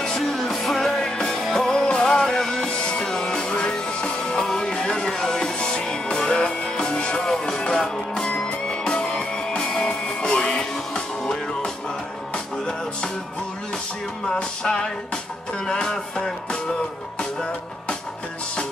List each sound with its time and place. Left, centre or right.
0.0 s music: centre
14.2 s music: centre